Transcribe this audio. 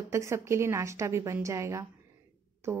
तब तक सबके लिए नाश्ता भी बन जाएगा। तो।